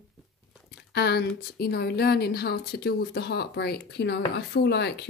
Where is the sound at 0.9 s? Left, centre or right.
Left.